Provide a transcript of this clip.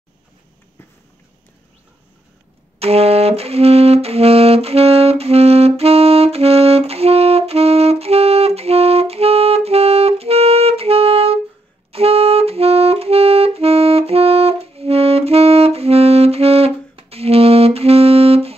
(no speech)